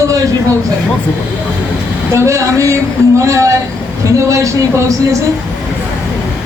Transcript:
বয়সে পৌঁছায়। তবে আমি মনে হয় ক্ষীণ বয়সেই পৌঁছিয়েছি।